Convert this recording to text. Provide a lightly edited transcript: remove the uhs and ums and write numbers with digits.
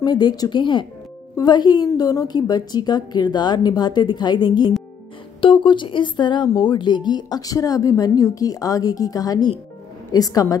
में देख चुके हैं, वही इन दोनों की बच्ची का किरदार निभाते दिखाई देंगी। तो कुछ इस तरह मोड़ लेगी अक्षरा अभिमन्यु की आगे की कहानी। इसका मतलब।